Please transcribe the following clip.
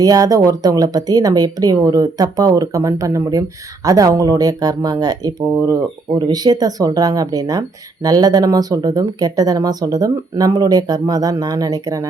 தெரியாத ஒருத்தவங்கள பற்றி நம்ம எப்படி ஒரு தப்பாக ஒரு கமெண்ட் பண்ண முடியும்? அது அவங்களுடைய கர்மாங்க. இப்போது ஒரு ஒரு விஷயத்த சொல்கிறாங்க அப்படின்னா, நல்லதனமாக சொல்கிறதும் கெட்டதனமாக சொல்கிறதும் நம்மளுடைய கர்மா தான் நான் நினைக்கிறேன்.